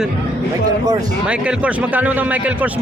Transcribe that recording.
Michael Kors. Michael Kors, magkano ng Michael Kors?